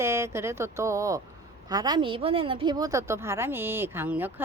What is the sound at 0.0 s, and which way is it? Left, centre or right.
A woman's voice, centre.